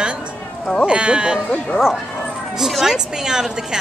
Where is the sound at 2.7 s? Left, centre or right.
Centre.